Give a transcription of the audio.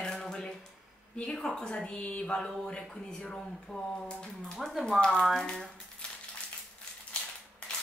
Erano quelle. Mica è qualcosa di valore, quindi si rompo. Ma quando mai?